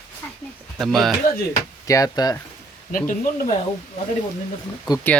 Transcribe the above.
ನಮ್ಮ ಖ್ಯಾತ ಕುಖ್ಯಾತ.